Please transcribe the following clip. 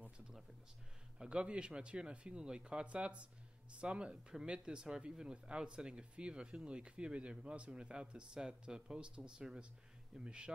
To deliver this. Some permit this, however, even without setting a fee, even without the set postal service.